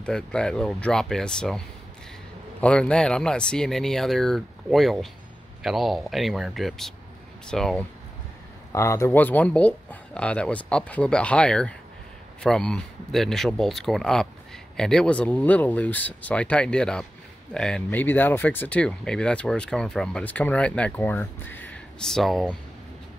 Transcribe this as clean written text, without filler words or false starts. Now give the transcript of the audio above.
That little drop is. So other than that, I'm not seeing any other oil at all anywhere drips. So there was one bolt that was up a little bit higher from the initial bolts going up, and it was a little loose, so I tightened it up, and maybe that'll fix it too. Maybe that's where it's coming from, but it's coming right in that corner. So